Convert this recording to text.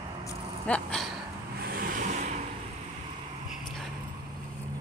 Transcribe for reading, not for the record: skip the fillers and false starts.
Yeah.